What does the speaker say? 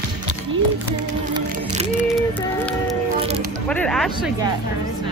Jesus. Jesus. What did Ashley get?